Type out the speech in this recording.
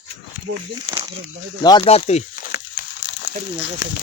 Dor, dor tui.